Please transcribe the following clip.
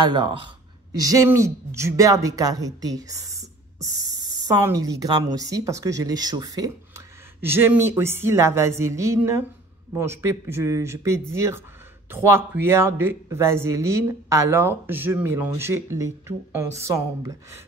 Alors, j'ai mis du beurre de karité, 100 mg aussi, parce que je l'ai chauffé. J'ai mis aussi la vaseline. Bon, je peux dire 3 cuillères de vaseline. Alors, je mélangeais les tout ensemble.